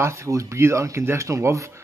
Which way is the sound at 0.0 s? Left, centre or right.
Right.